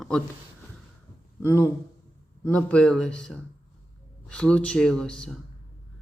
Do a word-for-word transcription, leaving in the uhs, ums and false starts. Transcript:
От, ну, напилися, случилося.